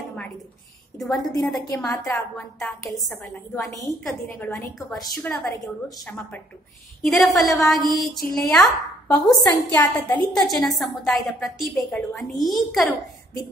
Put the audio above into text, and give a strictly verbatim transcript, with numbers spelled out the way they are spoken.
ಮಾಡಿದರು. ಇದು ಒಂದು ದಿನದಕ್ಕೆ ಮಾತ್ರ ಆಗುವಂತ ಕೆಲಸವಲ್ಲ, ಇದು ಅನೇಕ ದಿನಗಳು, ಅನೇಕ ವರ್ಷಗಳವರೆಗೆ ಅವರು ಶ್ರಮಪಟ್ಟರು. ಇದರ ಫಲವಾಗಿ ಜಿಲ್ಲೆಯ ಬಹುಸಂಖ್ಯಾತ ದಲಿತ ಜನ ಸಮುದಾಯದ ಪ್ರತಿಭೆಗಳು ಅನೇಕರು.